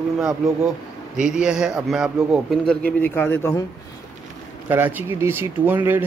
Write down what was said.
भी मैं आप लोगों को दे दिया है। अब मैं आप लोगों को ओपन करके भी दिखा देता हूँ। कराची की DC 200।